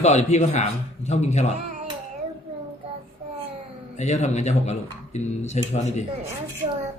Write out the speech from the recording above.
ต่อเดี๋ยวพี่ก็ถามชอบกินแครอท ไอ้เหี้ยทำงานจะหกแล้วลูกกินใช้ช้อนดี เอาตัว